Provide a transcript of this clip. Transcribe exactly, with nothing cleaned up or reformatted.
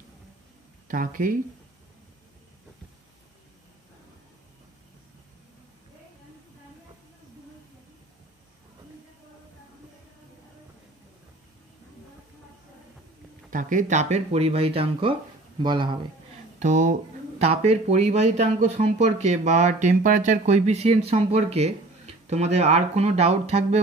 তাকেই তাকে তাপের পরিবাহিতাঙ্ক বলা হবে। তো তাপের পরিবাহিতাঙ্ক সম্পর্কে বা টেম্পারেচার কোএফিসিয়েন্ট সম্পর্কে তোমাদের আর কোনো ডাউট থাকবে?